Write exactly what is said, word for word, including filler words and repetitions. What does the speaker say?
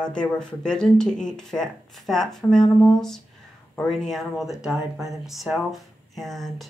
They were forbidden to eat fat, fat from animals or any animal that died by themselves, and